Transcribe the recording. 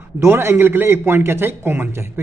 दोनों एंगल के लिए एक पॉइंट क्या चाहिए, कॉमन चाहिए। तो।